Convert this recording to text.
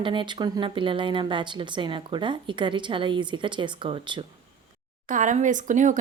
వంట నేర్చుకుంటున్న పిల్లలైనా బ్యాచిలర్స్ అయినా కూడా ఈ కర్రీ చాలా ఈజీగా చేసుకోవచ్చు. కారం వేసుకుని ఒక